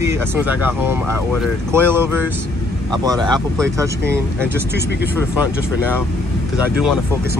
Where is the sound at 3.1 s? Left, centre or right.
Centre.